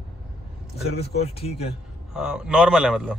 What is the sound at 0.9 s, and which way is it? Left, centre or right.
Speech, centre.